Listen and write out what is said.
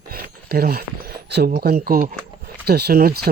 Pero subukan ko susunod sa.